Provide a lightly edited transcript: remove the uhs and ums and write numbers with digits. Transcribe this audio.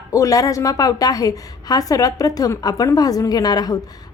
ओला राजमा पावटा आहे हा सर्वात प्रथम आपण भाजून घेणार आहोत.